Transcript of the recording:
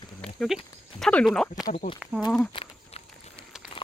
여기? 차도 일로 올라와? 차 놓고. 어.